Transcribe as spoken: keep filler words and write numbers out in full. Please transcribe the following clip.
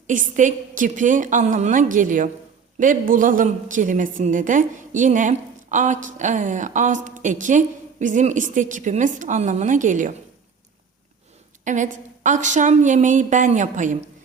İstek kipi anlamına geliyor. Ve bulalım kelimesinde de yine A, A eki bizim istek kipimiz anlamına geliyor. Evet, akşam yemeği ben yapayım.